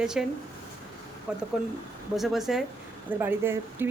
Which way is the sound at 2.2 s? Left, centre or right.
Centre.